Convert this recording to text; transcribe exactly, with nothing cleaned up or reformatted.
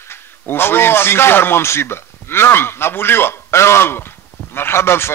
Ufu insingi harmwa msiba. Naam. Nabuliwa. Eh wallah. Marhaba.